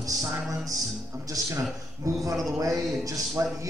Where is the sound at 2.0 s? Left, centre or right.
Right.